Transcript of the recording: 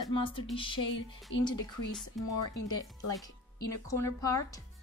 Mustardy shade into the crease, more in the like inner corner part.